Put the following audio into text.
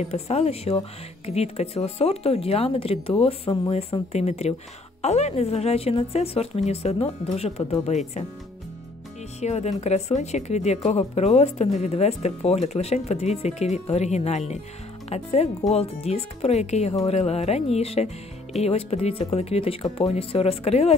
Писали, що квітка цього сорту в діаметрі до 7 см. Але, незважаючи на це, сорт мені все одно дуже подобається. І ще один красунчик, від якого просто не відвести погляд. Лишень подивіться, який він оригінальний. А це Gold Disc, про який я говорила раніше. І ось подивіться, коли квіточка повністю розкрилася.